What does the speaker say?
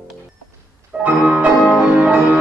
(no speech)